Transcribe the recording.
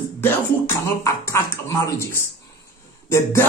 Devil cannot attack marriages. The devil.